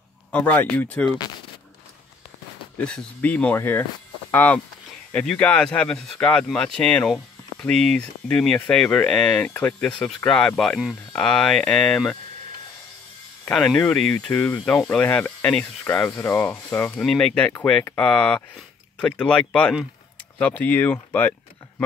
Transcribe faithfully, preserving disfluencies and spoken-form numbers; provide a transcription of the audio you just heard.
Alright, YouTube, this is B-More here. Um, if you guys haven't subscribed to my channel, please do me a favor and click the subscribe button. I am kind of new to YouTube, don't really have any subscribers at all, so let me make that quick. Uh, click the like button, it's up to you, but